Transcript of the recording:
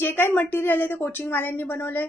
जे काही मटेरियल आहे ते कोचिंगवाल्यांनी बनवलंय.